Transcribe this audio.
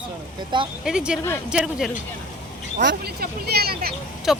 ఇది జరుగు జరుగు జరుగు. చెప్పులు.